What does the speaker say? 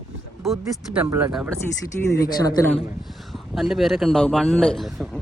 Buddhist temple കേട്ടോ. അവിടെ CCTV നിരീക്ഷണത്തിലാണ്. അതിന്റെ പേരൊക്കെ ഉണ്ടാവും പണ്ട്.